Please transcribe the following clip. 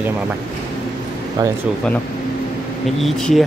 就慢慢，8点15分哦。那一切。